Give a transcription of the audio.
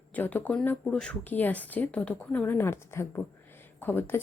যতক্ষণ না পুরো শুকিয়ে আসছে ততক্ষণ আমরা নাড়তে থাকবো। খবরদার।